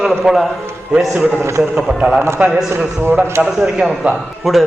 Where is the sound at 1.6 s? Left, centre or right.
Centre.